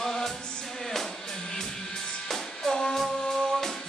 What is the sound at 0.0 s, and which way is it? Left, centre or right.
Music, centre.